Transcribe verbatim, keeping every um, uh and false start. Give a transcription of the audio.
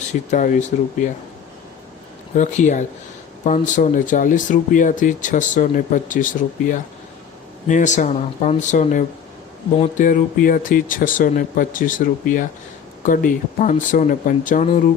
સિત્તાવીસ રૂપિયા. રખિયાલ પાંચસો ને ચાલીસ રૂપિયાથી છસો ને પચીસ રૂપિયા. મહેસાણા પાંચસો ને બોતેર રૂપિયાથી છસો ને પચીસ રૂપિયા. કડી પાંચસો ને પંચાણું.